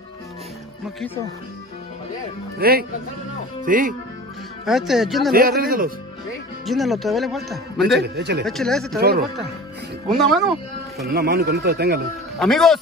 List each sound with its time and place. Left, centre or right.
2.6 s a man's voice: right
4.6 s a man's voice: centre
5.3 s a man's voice: right
6.6 s a man's voice: centre
7.8 s speech: right
8.5 s a man's voice: centre
10.0 s a man's voice: centre
11.1 s speech: right
12.4 s a man's voice: centre